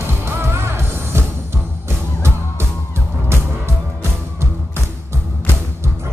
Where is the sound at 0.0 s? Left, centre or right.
Right.